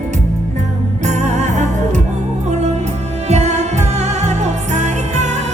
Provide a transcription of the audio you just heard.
น้ำตาคู ลงอยากลาหลบสายตา